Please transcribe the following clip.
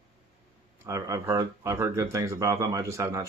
I've heard good things about them. I just have not